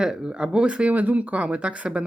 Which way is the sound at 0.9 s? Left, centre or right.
Right.